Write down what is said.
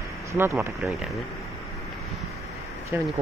その後また来るみたいなね。ちなみにこ